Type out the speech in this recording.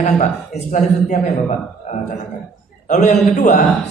Pak, inspiratif seperti apa yang Bapak canangkan? Lalu yang kedua,